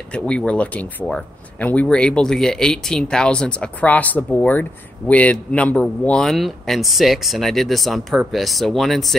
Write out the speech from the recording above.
That we were looking for. And we were able to get 18 thousandths across the board with number 1 and 6, and I did this on purpose. So 1 and 6.